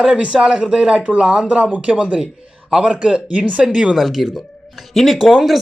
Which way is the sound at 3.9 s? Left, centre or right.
Centre.